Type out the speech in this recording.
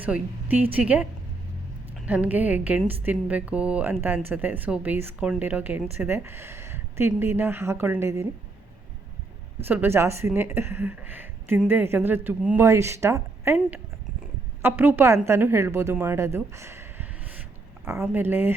So ಇತ್ತೀಚೆಗೆ ನನಗೆ ಗೆಣಸು ತಿನ್ನಬೇಕು ಅಂತ ಅನಿಸುತ್ತೆ. ಸೊ ಬೇಯಿಸ್ಕೊಂಡಿರೋ ಗೆಣಸಿದೆ, ತಿಂಡಿನ ಹಾಕ್ಕೊಂಡಿದ್ದೀನಿ. ಸ್ವಲ್ಪ ಜಾಸ್ತಿನೇ ತಿಂದೆ, ಯಾಕಂದರೆ ತುಂಬ ಇಷ್ಟ ಆ್ಯಂಡ್ ಅಪರೂಪ ಅಂತಲೂ ಹೇಳ್ಬೋದು ಮಾಡೋದು. ಆಮೇಲೆ.